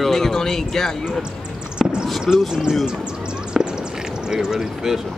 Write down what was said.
Niggas don't even got you. Exclusive music. Nigga really fishing.